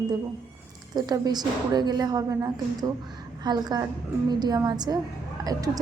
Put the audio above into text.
দেবো। তো এটা বেশি পুড়ে গেলে হবে না, কিন্তু হালকা মিডিয়াম আছে একটু।